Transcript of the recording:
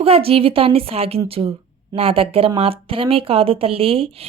జీవితాన్ని సాగించు. నా దగ్గర మాత్రమే కాదు తల్లి.